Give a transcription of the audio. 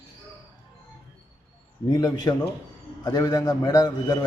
నీళ్ళ విషయంలో, అదేవిధంగా మేడారం రిజర్వాయర్.